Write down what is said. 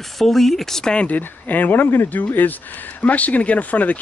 Fully expanded, and what I'm going to do is I'm actually going to get in front of the